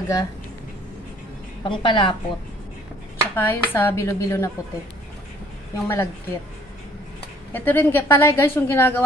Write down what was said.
Pangpalapot. Tsaka yung sa bilo-bilo na puti. Yung malagkit. Ito rin pala guys yung ginagawa.